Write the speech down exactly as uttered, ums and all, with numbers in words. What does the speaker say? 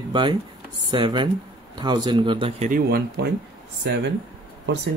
by seven thousand गर्दाखेरि one point seven percent.